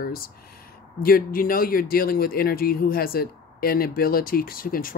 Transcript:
You know you're dealing with energy who has an ability to control.